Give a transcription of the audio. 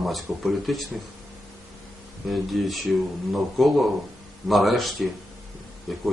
Громадсько-політичних діячів навколо, нарешті, якогось.